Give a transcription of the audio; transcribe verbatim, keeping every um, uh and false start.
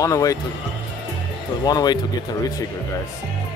One way to, one way to get a retrigger, guys.